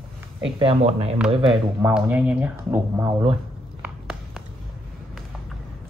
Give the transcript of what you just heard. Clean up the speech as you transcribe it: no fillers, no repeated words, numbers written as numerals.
Xperia 1 này mới về đủ màu nha anh em nhé, đủ màu luôn.